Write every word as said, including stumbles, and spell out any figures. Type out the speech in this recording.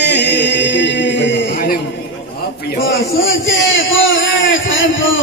我是这个二三。